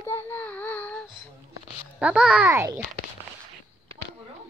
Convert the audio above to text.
Bye-bye.